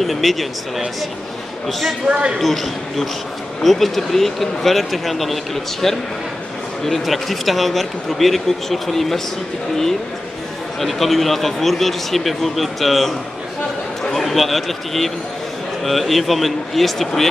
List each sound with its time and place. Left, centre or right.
0.0 s speech: centre
2.0 s speech: right
2.3 s speech: centre
10.8 s a man's voice: centre